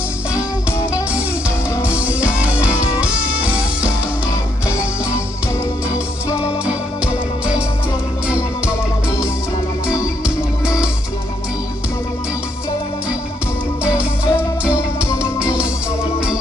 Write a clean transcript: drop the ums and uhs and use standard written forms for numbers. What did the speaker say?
(no speech)